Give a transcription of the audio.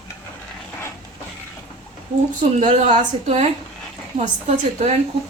खूप सुंदर वास येतोय, मस्तच येतोय आणि खूप.